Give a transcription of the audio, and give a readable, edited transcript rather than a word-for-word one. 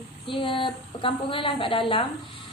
Dia perkampungan lah kat dalam.